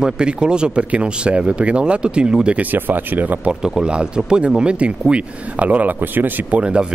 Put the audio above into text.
È pericoloso perché non serve, perché da un lato ti illude che sia facile il rapporto con l'altro, poi nel momento in cui allora la questione si pone davvero,